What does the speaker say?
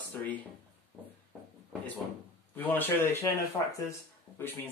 3 is 1. We want to show they share no factors, which means